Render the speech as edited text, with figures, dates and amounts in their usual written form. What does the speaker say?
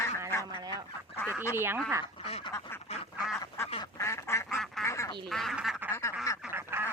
มาแล้วมาแล้วเป็ดอีเหลียงค่ะ อีเหลียง